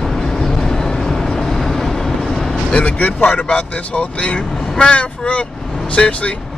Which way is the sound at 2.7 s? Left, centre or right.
Left.